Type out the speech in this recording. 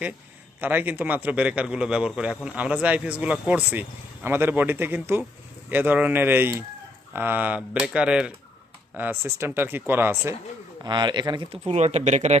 তারাই কিন্তু মাত্র ব্রেকারগুলো ব্যবহার করে। এখন আমরা যে আইপিএসগুলো করছি আমাদের বডিতে কিন্তু এ ধরনের এই ব্রেকারের সিস্টেমটা আর কি করা আছে। আর এখানে কিন্তু পুরো একটা ব্রেকারের।